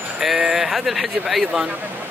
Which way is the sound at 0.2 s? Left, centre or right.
Centre.